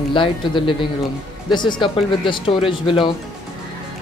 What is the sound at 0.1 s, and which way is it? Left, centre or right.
Speech, left.